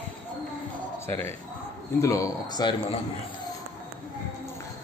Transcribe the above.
సరే, ఇందులో ఒకసారి మనం